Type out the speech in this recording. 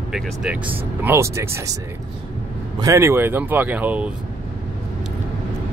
Biggest dicks. The most dicks, I say. But anyway, them fucking hoes.